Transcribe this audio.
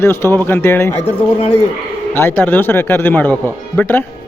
ದಿವಸ ತೊಗೋಬೇಕಂತೇಳಿ? ಆಯ್ತಾರ ತಗೋರಿ ನಾಳೆಗೆ. ಆಯ್ತಾರು ದಿವಸ ಖರೀದಿ ಮಾಡಬೇಕು, ಬಿಟ್ರೆ?